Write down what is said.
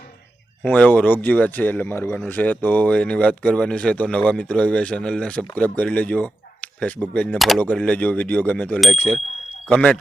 હું એવો રોગ જીવાત છે એટલે મારવાનું છે, તો એની વાત કરવાની છે. તો નવા મિત્રો આવ્યા, ચેનલને સબસ્ક્રાઈબ કરી લેજો, ફેસબુક પેજને ફોલો કરી લેજો, વિડીયો ગમે તો like, share, comment.